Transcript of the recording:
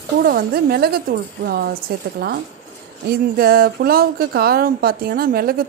கூட வந்து மிளகுத்தூள் சேர்த்துக்கலாம். இந்த புலாவுக்கு காரம் பார்த்திங்கன்னா மிளகு.